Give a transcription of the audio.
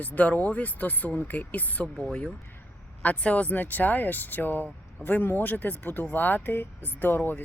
Здорові стосунки із собою. А це означає, що ви можете збудувати здорові.